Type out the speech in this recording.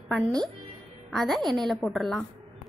பண்ணி அதை எண்ணெயில் போட்டுடலாம்.